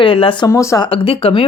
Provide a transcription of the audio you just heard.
वेळेला समोसा अगदी कमी.